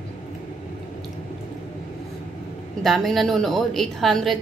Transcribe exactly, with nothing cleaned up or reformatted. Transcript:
Ang daming nanonood. eight hundred.